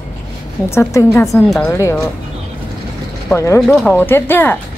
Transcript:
Cho từng cả sân đỡ liệu bỏ cho đu hậu thiết tiếc.